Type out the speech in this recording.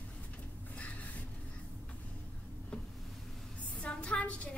Sometimes